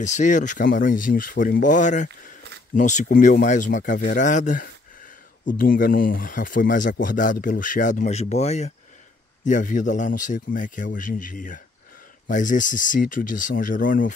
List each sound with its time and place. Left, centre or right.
0.0 s speech: left